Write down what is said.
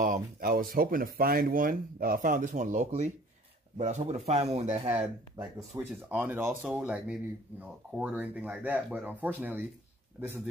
I was hoping to find one. I found this one locally, but I was hoping to find one that had like the switches on it also, like maybe, you know, a cord or anything like that. But unfortunately, this is the